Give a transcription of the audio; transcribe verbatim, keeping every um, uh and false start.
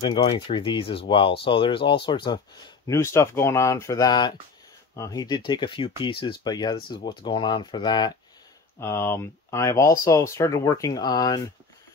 Been going through these as well. So there's all sorts of new stuff going on for that. Uh, he did take a few pieces, but yeah, this is what's going on for that. Um, I've also started working on